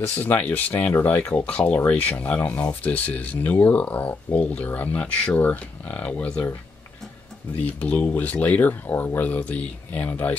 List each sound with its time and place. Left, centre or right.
0.0 s speech: left
7.5 s speech: left